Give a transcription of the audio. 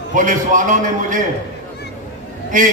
Police वालों ने मुझे एक।